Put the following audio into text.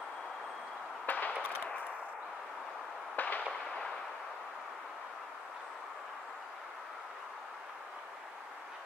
(no speech)